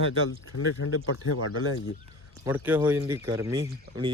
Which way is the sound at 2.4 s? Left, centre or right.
Centre.